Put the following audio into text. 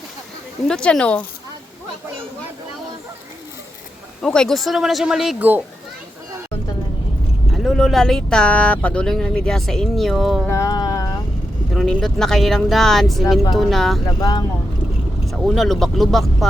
Nindot siya, no? Okay, gusto naman na siya maligo. Hello, Lola Lita. Padulong na mi diha sa inyo. Pero nindot na kay ilang daan, simento na. Labangon. Sa una, lubak-lubak pa.